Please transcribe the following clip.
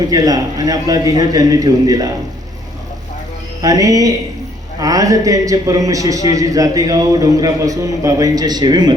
केला आणि आपला देह त्यांनी ठेवून दिला. आणि आज त्यांचे परमशिष्य जी जातेगाव डोंगरापासून बाबांच्या सेवेमध्ये.